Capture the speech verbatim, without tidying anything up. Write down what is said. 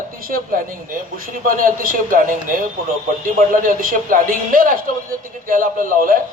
अतिशय प्लॅनिंगने, मुश्रीफाने अतिशय प्लॅनिंगने, बंटी पाटलाने अतिशय प्लॅनिंगने राष्ट्रवादीचं तिकीट घ्यायला आपल्याला लावलंय.